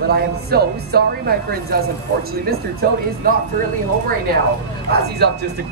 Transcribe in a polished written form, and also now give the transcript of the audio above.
But I am so sorry, my friends, as unfortunately Mr. Toad is not currently home right now, as he's up just a